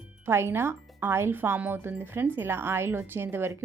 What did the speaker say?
పైన oil form అవుతుంది friends. ఇలా ఆయిల్ వచ్చేంత వరకు.